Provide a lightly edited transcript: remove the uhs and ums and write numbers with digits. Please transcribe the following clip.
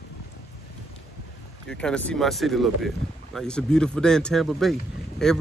You kind of see my city a little bit. Like, it's a beautiful day in Tampa Bay.